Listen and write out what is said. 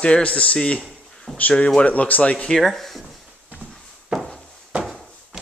Stairs to show you what it looks like here.